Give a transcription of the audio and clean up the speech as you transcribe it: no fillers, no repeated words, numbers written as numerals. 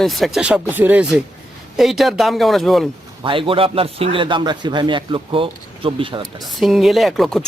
Structure সব কিছু রয়েছে। এইটার দাম কেমন আসবে বলেন? ভাই গোটা আপনার সিঙ্গেলের দাম রাখছি ভাই আমি 1,24,000 টাকা। সিঙ্গেলে 1 লক্ষ।